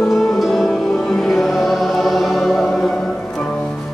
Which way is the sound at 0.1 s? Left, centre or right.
Centre.